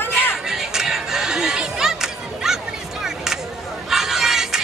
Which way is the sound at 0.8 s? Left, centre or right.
Centre.